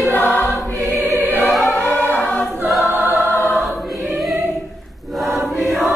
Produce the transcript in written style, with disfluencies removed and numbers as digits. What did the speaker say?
Love me, love me, love me.